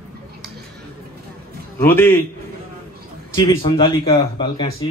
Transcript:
Rode TV सञ्चालिका बालकासी।